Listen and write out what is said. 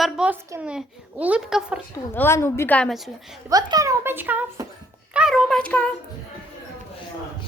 Барбоскины. Улыбка фортуны. Ладно, убегаем отсюда. Вот коробочка. Коробочка.